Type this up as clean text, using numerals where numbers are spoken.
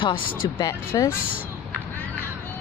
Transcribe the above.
Toss to bat first.